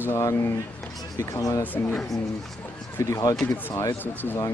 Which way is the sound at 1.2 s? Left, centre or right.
Left.